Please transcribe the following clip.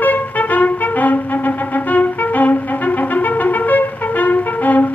(no speech)